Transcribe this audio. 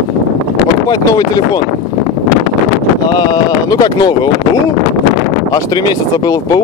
Покупать новый телефон. Ну как новый, он БУ. Аж 3 месяца был в БУ.